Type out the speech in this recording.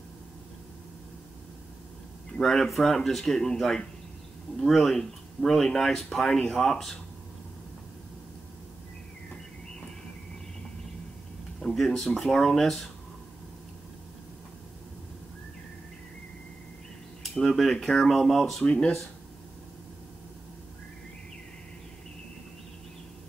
Right up front, I'm just getting like really, really nice piney hops. I'm getting some floralness. A little bit of caramel malt sweetness.